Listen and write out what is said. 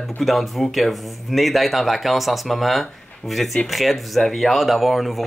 Beaucoup d'entre vous que vous venez d'être en vacances en ce moment, vous étiez prête, vous aviez hâte d'avoir un nouveau